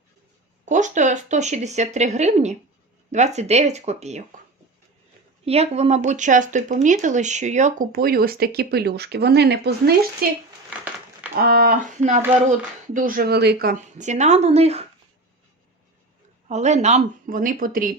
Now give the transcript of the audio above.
Коштує 163 гривні 29 копійок. Як ви, мабуть, часто й помітили, що я купую ось такі пелюшки. Вони не по знижці, а наоборот, дуже велика ціна на них, але нам вони потрібні.